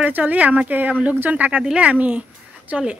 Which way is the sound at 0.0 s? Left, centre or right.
Right.